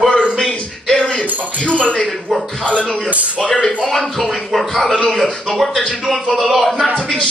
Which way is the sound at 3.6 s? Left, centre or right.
Centre.